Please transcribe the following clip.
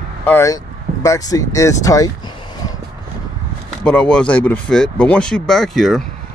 All right, back seat is tight, but I was able to fit. But once you back here,